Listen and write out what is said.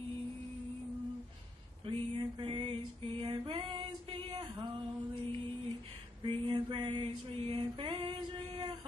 Free and praise, free and praise, free and holy. Free and praise, free and praise, free and